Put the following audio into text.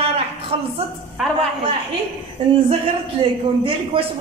راح تخلصت. ارواحي. ارواحي نزغرت لك وندير لك واش.